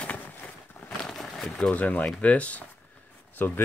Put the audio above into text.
It goes in like this. So